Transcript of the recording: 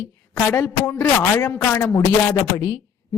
கடல் போன்று ஆழம் காண முடியாதபடி.